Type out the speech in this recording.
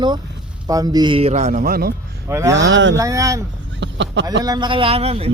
No? Pambihira naman, no? Yan. Wala, ano lang yan. Ayan lang nakayanan eh.